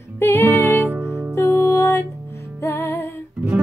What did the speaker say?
Be the one that.